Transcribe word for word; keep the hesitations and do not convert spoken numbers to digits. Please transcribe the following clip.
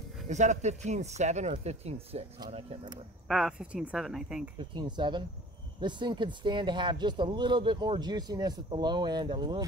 Is that a fifteen seven or fifteen six, hon? I can't remember. Uh, fifteen seven, I think. fifteen seven? This thing could stand to have just a little bit more juiciness at the low end, a little